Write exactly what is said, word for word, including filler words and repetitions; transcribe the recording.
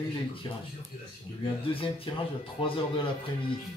Il y a eu le tirage. Il y a eu un deuxième tirage à trois heures de l'après-midi.